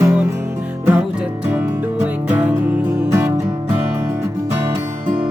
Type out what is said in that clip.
น เราจะทนด้วยกัน